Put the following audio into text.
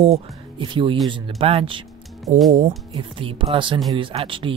Or if you are using the badge, or if the person who is actually